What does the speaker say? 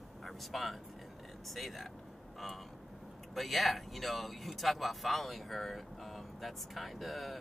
I respond and say that. But yeah, you know, you talk about following her. That's kind of.